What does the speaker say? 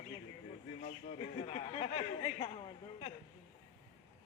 যে মাছ ধরে।